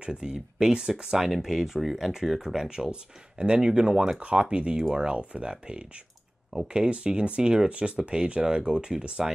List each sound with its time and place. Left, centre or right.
0.0 s speech: right
1.1 s speech: centre
6.9 s speech: right